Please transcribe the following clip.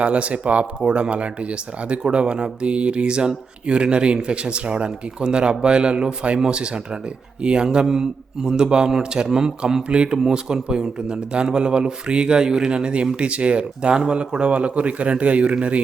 చాలాసేపు ఆపుకోవడం అలాంటివి చేస్తారు. అది కూడా one of the reason urinary infections రావడానికి. కొందరు అబ్బాయిలలో ఫైమోసిస్ అంటారండి. ఈ అంగం ముందు భాగంలో చర్మం కంప్లీట్ మూసుకొని పోయి ఉంటుందండి. దానివల్ల వాళ్ళు ఫ్రీగా యూరిన్ అనేది ఎంప్టీ చేయరు. దానివల్ల కూడా వాళ్ళకు రికరెంట్గా యూరినరీ